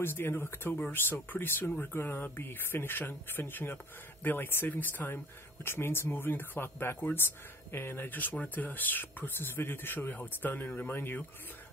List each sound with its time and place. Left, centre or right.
0.0 s speech: left